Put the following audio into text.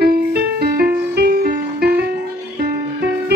(no speech)